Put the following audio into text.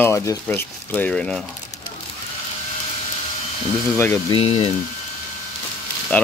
I just pressed play right now. This is like a bean, and I